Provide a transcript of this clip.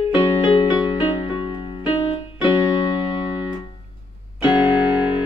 (no speech)